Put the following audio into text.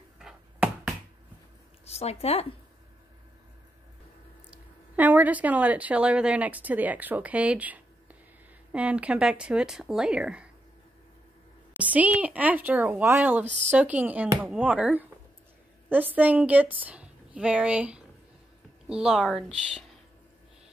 Just like that. Now we're just going to let it chill over there next to the actual cage and come back to it later. See, after a while of soaking in the water, this thing gets very large.